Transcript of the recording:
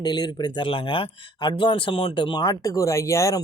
Delivery பண்ணி தரலாங்க. Advance amount மாட்டுக்கு ஒரு 5000.